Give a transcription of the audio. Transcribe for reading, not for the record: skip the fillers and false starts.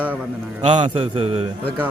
வந்தேன் நாங்கள். சரி சரி சரி. அதுக்காக.